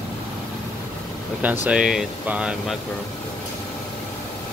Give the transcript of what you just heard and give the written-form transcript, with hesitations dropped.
We can see it by microscope.